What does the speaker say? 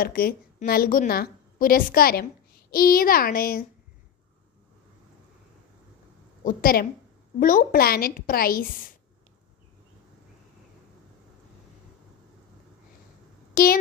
ർക്ക് നൽകുന്ന പുരസ്കാരം ഏതാണ്? ഉത്തരം blue planet price.